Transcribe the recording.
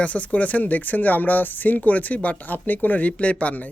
Message করেছেন, দেখছেন যে আমরা সিন করেছি, বাট আপনি কোনো রিপ্লাই পান নাই।